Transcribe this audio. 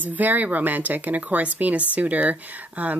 Very romantic, and of course, being a suitor,